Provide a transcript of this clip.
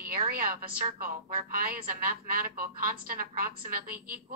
The area of a circle, where pi is a mathematical constant approximately equal.